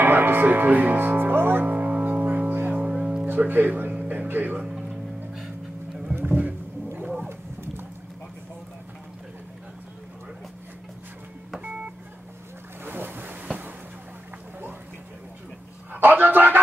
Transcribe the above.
I have to say please. It's for Caitlin and Caitlin.